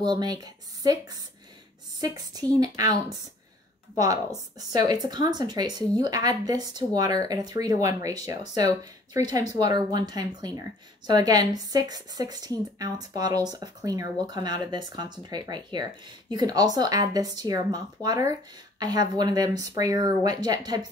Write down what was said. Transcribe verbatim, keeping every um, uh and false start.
Will make six sixteen ounce bottles. So it's a concentrate. So you add this to water at a three to one ratio. So three times water, one time cleaner. So again, six sixteen ounce bottles of cleaner will come out of this concentrate right here. You can also add this to your mop water. I have one of them sprayer wet jet type